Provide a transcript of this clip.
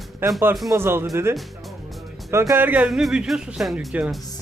Hem parfüm azaldı dedi. Kanka her geldiğinde büyütüyorsun sen dükkanı.